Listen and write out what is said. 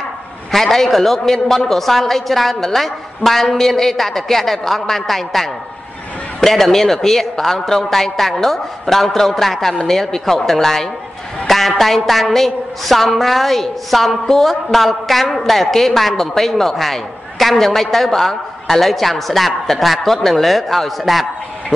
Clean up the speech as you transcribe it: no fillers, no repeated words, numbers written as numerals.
ហេតុអីក៏លោកមានបុណ្យកុសលអីច្រើនម្ល៉េះ បានមានអេតតកៈដែលព្រះអង្គបានតែងតាំង? ព្រះដ៏មានវិភាកព្រះអង្គទ្រង់តែងតាំងនោះ ព្រះអង្គទ្រង់ត្រាស់ថា មនាលភិក្ខុទាំងឡាយ ការតែងតាំងនេះសមហើយសមគួរដល់កម្មដែលគេបានបំពេញមកហើយ។ កម្មយ៉ាងម៉េចទៅព្រះអង្គ? ឥឡូវចាំស្ដាប់ តថាគតនឹងលើកឲ្យស្ដាប់។